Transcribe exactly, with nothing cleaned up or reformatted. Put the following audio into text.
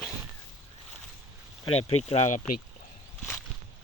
อะไรพริกลากับพริก